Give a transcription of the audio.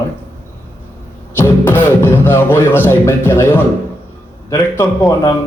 Siyempre, tinatawag ko yung assignment niya ngayon. Director po ng